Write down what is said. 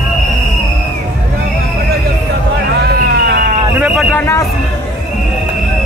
Nimepata nasi.